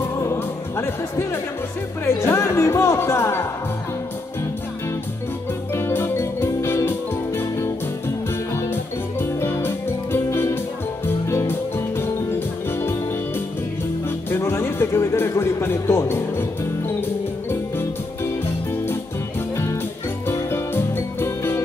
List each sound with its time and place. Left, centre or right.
0.2 s music: left
2.0 s speech: left
5.8 s music: left
9.2 s music: left
14.3 s a sound: left
19.5 s music: left